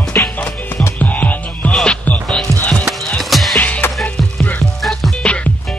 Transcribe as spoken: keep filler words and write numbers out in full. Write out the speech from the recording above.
I'm high in the motherfucker.